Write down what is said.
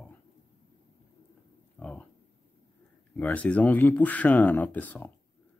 Ó. Agora vocês vão vir puxando, ó, pessoal.